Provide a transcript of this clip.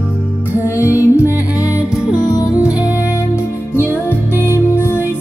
Thầy mẹ thương em nhớ tìm người.